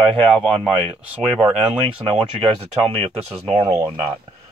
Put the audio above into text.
I have on my Swaybar end links, and I want you guys to tell me if this is normal or not.